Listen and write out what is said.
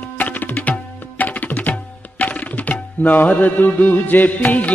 నారదుడు జపి.